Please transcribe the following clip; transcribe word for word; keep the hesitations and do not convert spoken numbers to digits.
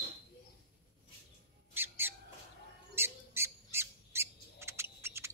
(no speech)